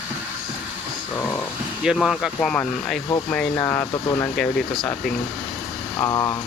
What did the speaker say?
So, yun mga kakwaman, I hope may natutunan kayo dito sa ating